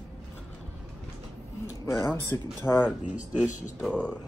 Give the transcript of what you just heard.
Man, I'm sick and tired of these dishes, dog.